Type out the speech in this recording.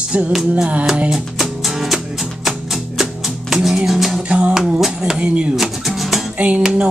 A lie. You ain't never caught a rabbit and you ain't no.